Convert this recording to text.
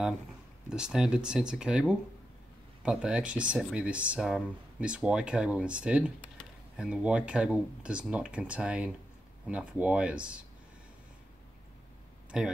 The standard sensor cable, but they actually sent me this Y cable instead, and the Y cable does not contain enough wires. Anyway,